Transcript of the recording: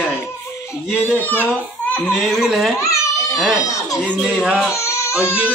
ये देखो नेविल है ये नेहा और ये।